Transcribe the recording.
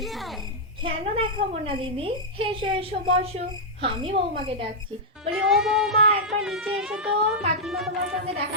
কেন দেখাবো না দিদি, এসো এসো বসো। আমি বৌমাকে ডাকছি, বলি ও বৌমা একবার নিচে এসো তো, কাকিমা তোমার সঙ্গে দেখা।